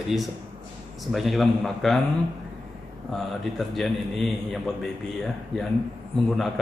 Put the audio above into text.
Jadi sebaiknya kita menggunakan deterjen ini yang buat baby ya, yang menggunakan.